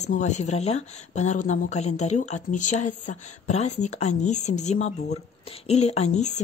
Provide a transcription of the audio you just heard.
8 февраля по народному календарю отмечается праздник Анисим Зимобор или Анисим.